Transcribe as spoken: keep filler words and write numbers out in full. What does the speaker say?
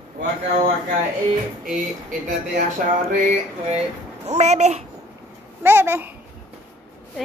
Waka Waka এ এ এটাতে আসা রে ওয়ে। বেবে বেবে।